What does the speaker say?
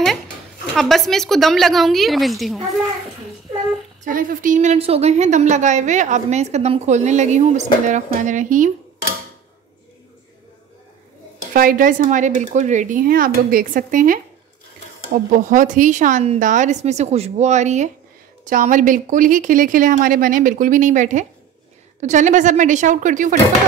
है। अब बस मैं इसको दम लगाऊंगी, फिर मिलती हूँ। चलें 15 मिनट्स हो गए हैं दम लगाए हुए। अब मैं इसका दम खोलने लगी हूँ। बिस्मिल्लाहिर्रहमानिर्रहीम। फ्राइड राइस हमारे बिल्कुल रेडी हैं, आप लोग देख सकते हैं, और बहुत ही शानदार इसमें से खुशबू आ रही है। चावल बिल्कुल ही खिले खिले हमारे बने, बिल्कुल भी नहीं बैठे। तो चलें बस अब मैं डिश आउट करती हूँ फटाफट।